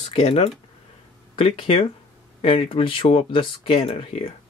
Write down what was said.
Scanner, click here and it will show up the scanner here.